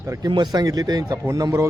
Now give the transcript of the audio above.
तर किंमत सांगितली, त्यांचा फोन नंबर.